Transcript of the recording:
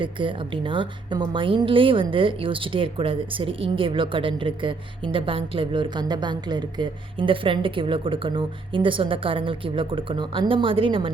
இருக்குது அப்படின்னா நம்ம மைண்ட்லேயே வந்து யோசிச்சுட்டே இருக்கக்கூடாது. சரி, இங்கே இவ்வளோ கடன் இருக்குது, இந்த பேங்க்கில் இவ்வளோ இருக்குது, அந்த பேங்க்கில் இருக்குது, இந்த ஃப்ரெண்டுக்கு இவ்வளோ கொடுக்கணும், இந்த சொந்தக்காரங்களுக்கு இவ்வளோ கொடுக்கணும், அந்த மாதிரி நம்ம.